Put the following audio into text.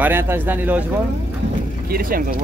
Variantajdan iloji bormi? Kelishamiz.